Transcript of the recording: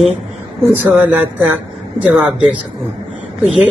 उन सवालात का जवाब दे सकूं। तो ये।